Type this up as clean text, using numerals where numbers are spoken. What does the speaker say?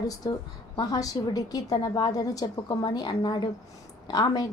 అరుస్తూ మహాశివుడికి తన బాధను చెప్పుకోమని అన్నాడు. ఆమె.